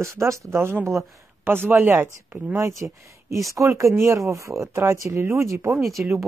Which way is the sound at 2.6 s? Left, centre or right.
Right.